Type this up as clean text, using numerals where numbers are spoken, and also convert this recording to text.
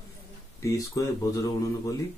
ଟି square ବଜ୍ର ଗୁଣନ କଲି।